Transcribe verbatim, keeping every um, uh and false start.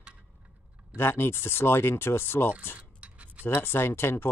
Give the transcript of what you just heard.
That needs to slide into a slot. So that's saying ten point.